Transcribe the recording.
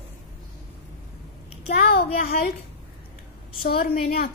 क्या हो गया हल्क? सर मैंने।